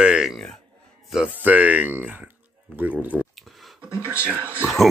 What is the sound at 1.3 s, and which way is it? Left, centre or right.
Speech, centre.